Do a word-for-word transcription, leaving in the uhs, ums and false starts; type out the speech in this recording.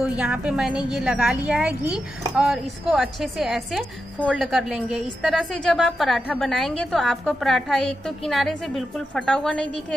तो यहाँ पे मैंने ये लगा लिया है घी और इसको अच्छे से ऐसे फोल्ड कर लेंगे। इस तरह से जब आप पराठा बनाएंगे तो आपका पराठा एक तो किनारे से बिल्कुल फटा हुआ नहीं दिखेगा।